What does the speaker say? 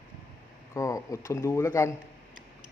ก็อดทนดูแล้วกัน